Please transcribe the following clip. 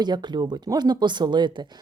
Як любить, можна посолити.